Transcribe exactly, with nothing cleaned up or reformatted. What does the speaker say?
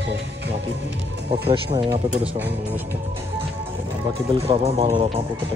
है यहाँ की, और फ्रेश में है, यहाँ पे कोई डिस्काउंट नहीं है उस पर। तो मैं बाकी बिल कराता हूँ, बाहर बताता हूँ आपको कितना।